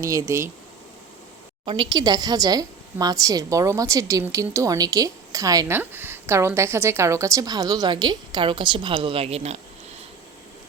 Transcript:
দেই। অনেকেই দেখা যায় বড় মাছের ডিম কিন্তু অনেকে খায় না, কারণ দেখা যায় কারো কাছে ভালো লাগে, কারো কাছে ভালো লাগে না।